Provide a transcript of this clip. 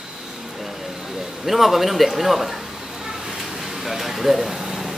Ya. Minum apa? Minum, Dek. Minum apa? Udah ada.